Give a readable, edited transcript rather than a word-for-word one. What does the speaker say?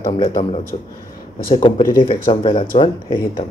Tam leh tam lo chu. Mahse competitive exam velah chuan hei hi tam.